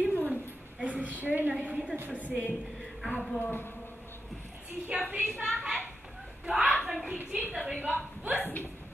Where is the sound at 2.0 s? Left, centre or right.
Right.